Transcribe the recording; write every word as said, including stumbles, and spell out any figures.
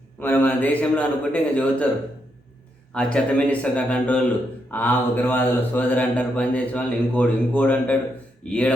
మరి మన దేశంలో అనుకుంటే ఇంకా చెబుతారు, ఆ చెత్త మినిస్టర్ అట్లాంటి వాళ్ళు, ఆ ఉగ్రవాదుల సోదరు అంటారు పనిచేసే వాళ్ళు, ఇంకోడు ఇంకోడు అంటాడు. ఏడ.